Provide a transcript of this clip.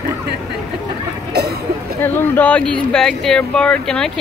That little doggy's back there barking. I can't.